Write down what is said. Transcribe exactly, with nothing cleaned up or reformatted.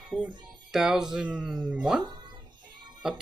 two thousand one? Up.